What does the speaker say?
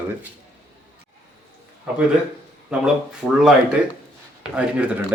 അപ്പോൾ ഇത് നമ്മൾ ഫുള്ളായിട്ട് അരിഞ്ഞെടുത്തിട്ടുണ്ട്.